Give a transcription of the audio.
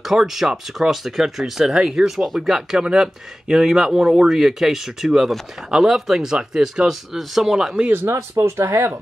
Card shops across the country and said, hey, here's what we've got coming up. You know, you might want to order you a case or two of them. I love things like this because someone like me is not supposed to have them.